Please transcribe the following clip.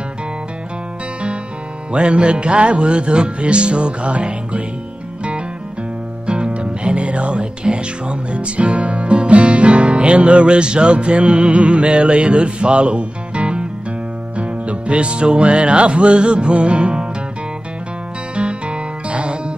When the guy with the pistol got angry, demanded all the cash from the till. In the resulting melee that followed, the pistol went off with a boom. And